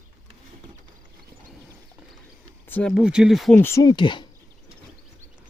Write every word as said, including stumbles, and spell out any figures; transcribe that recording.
Це був телефон в сумці.